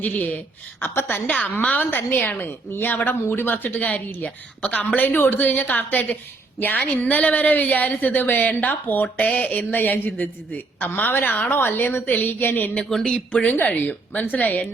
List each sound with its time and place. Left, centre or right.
0.0 s speech: left
9.3 s a sound: left
9.7 s speech: left
12.9 s speech: centre
13.1 s a sound: left
13.5 s speech: left